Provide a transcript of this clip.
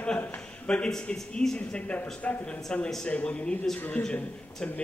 But it's easy to take that perspective and suddenly say, well, you need this religion to